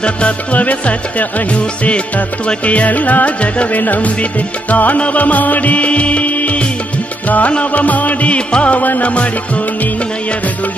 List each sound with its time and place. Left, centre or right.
0.0 s music: left
8.8 s music: left